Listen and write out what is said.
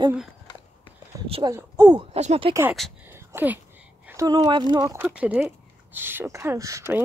So guys, oh, that's my pickaxe. Okay, I don't know why I've not equipped it. It's kind of strange.